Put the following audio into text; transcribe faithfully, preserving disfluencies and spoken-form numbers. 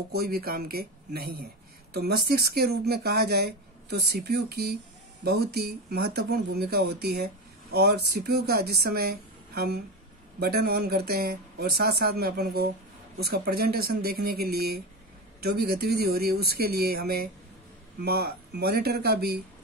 कोई भी काम के नहीं है। तो मस्तिष्क के रूप में कहा जाए तो C P U की बहुत ही महत्वपूर्ण भूमिका होती है। और C P U का जिस समय हम बटन ऑन करते हैं और साथ साथ में अपन को उसका प्रेजेंटेशन देखने के लिए जो भी गतिविधि हो रही है उसके लिए हमें मॉनिटर का भी।